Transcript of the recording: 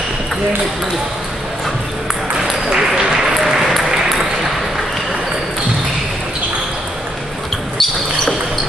Tieni qui.